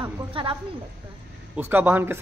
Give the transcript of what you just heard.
आपको खराब नहीं लगता? उसका बहन के।